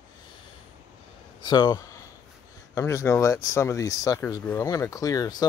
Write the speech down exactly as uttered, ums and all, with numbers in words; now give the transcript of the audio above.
So I'm just gonna let some of these suckers grow. I'm gonna clear some.